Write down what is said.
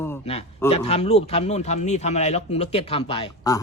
นะจะทำรูปทำนู่นทำนี่ทำอะไรแล้วกุงแล้วเก็ตทำไป